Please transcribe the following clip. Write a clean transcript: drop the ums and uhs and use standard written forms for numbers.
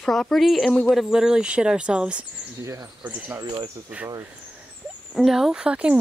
Property and we would have literally shit ourselves. Yeah, or just not realized this was ours. No fucking